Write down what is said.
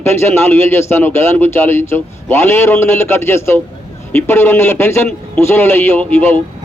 Pension 4,000 చేస్తాను, గదాని గురించి ఆలోచించవు. వాళ్ళే 2 నెలలు కట్ చేస్తావు. ఇప్పుడు 2 నెలల పెన్షన్ ముసలోళ్ళు ఇవ్వవు.